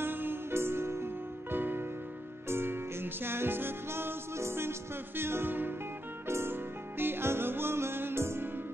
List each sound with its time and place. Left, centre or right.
0.0 s music: right